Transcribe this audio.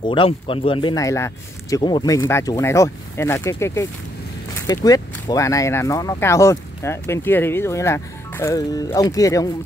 Cổ đông, còn vườn bên này là chỉ có một mình bà chủ này thôi, nên là cái quyết của bà này là nó cao hơn. Đấy, bên kia thì ví dụ như là ông kia thì ông.